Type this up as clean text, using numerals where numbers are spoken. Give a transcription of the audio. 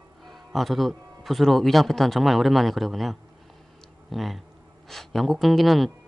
아, 저도 붓으로 위장 패턴 정말 오랜만에 그려보네요. 네. 영국 끈기는.